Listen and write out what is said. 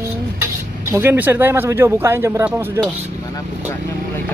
Mungkin bisa ditanya Mas Bejo, bukain jam berapa Mas Bejo? Gimana bukanya mulai